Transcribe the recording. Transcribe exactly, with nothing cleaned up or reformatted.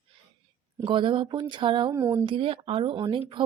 গদা ভবন ছাড়াও মন্দিরে আরও অনেক।